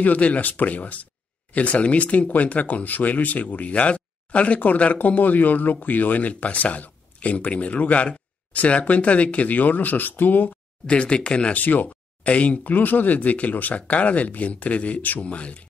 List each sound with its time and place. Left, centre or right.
0.0 s speech: left
10.9 s speech: left
11.5 s speech: left